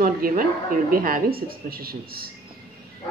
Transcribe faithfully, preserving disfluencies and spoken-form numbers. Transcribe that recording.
Not given, you will be having six positions.